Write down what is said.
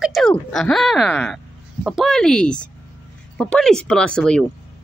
Ага, попались. Попались, спрашиваю.